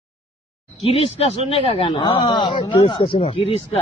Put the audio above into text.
Chris का सुनेगा गाना? हाँ, क्रिस का सुना। क्रिस का।